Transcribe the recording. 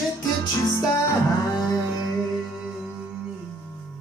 Che ci stai.